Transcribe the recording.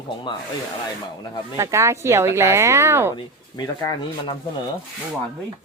ของเหมาเอ้ยอะไรเหมานะครับนี่ ตะกร้าเขียวอีกแล้ว ตะกร้าเขียววันนี้มีตะกร้านี้มานำเสนอเมื่อวานเฮ้ย